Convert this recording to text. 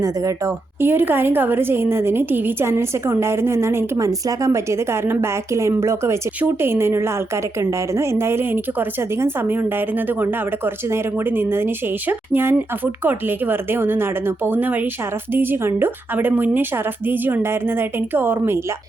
കേട്ടോ. ഈ ഒരു കാര്യം കവർ ചെയ്യുന്നതിന് TV ചാനൽസൊക്കെ ഉണ്ടായിരുന്നു എന്നാണ് എനിക്ക് മനസ്സിലാക്കാൻ പറ്റിയത്. കാരണം ബാക്കിൽ എംബ്ലോക്കെ വെച്ച് ഷൂട്ട് ചെയ്യുന്നതിനുള്ള ആൾക്കാരൊക്കെ ഉണ്ടായിരുന്നു. എന്തായാലും എനിക്ക് കുറച്ചധികം സമയം ഉണ്ടായിരുന്നത് കൊണ്ട് അവിടെ കുറച്ച് നേരം കൂടി നിന്നതിന് ശേഷം ഞാൻ ഫുഡ് കോർട്ടിലേക്ക് വെറുതെ ഒന്ന് നടന്നു. പോകുന്ന വഴി ഷറഫ് ദീജി കണ്ടു. അവിടെ മുന്നേ ഷറഫ് ദീജി ഉണ്ടായിരുന്നതായിട്ട് എനിക്ക് ഓർമ്മയില്ല.